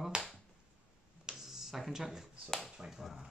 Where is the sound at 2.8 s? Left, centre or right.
Centre.